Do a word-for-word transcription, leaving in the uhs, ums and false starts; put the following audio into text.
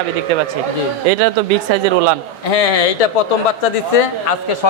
গাভী দেখতে পাচ্ছি। জি। এটা তো বিগ সাইজের ওলান। হ্যাঁ হ্যাঁ এটা প্রথম বাচ্চা দিচ্ছে আজকে।